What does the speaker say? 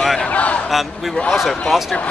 We were also foster.